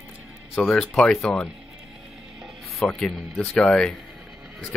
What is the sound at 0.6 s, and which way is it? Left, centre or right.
Speech, centre.